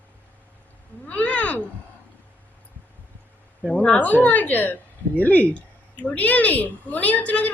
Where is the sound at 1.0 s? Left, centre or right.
Centre.